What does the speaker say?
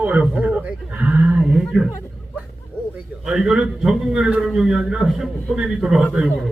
어렵습니다. 아, 애교. 아, 이거는 전국 노래자랑용이 아니라 슈퍼맨이 돌아왔다 용으로.